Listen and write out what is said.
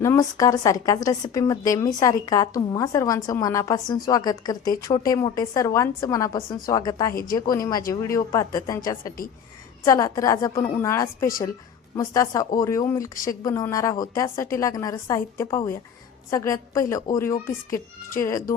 नमस्कार, सारिकाज रेसिपीमध्ये मी सारिका तुम्हा सर्वांचं मनापासून स्वागत करते. छोटे मोठे सर्वांचं मनापासून स्वागत आहे, जे कोणी माझे व्हिडिओ पाहतं त्यांच्यासाठी. चला तर आज आपण उन्हाळा स्पेशल मस्त असा ओरिओ मिल्कशेक बनवणार आहोत. त्यासाठी लागणारं साहित्य पाहूया. सगळ्यात पहिलं ओरिओ बिस्किटचे दोन.